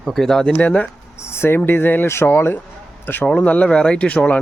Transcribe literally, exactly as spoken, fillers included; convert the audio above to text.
Okay, ഇത് അതിന്റെ തന്നെ സെയിം ഡിസൈനിൽ ഷോള്. ഷോളും നല്ല വെറൈറ്റി ഷോളാണ്.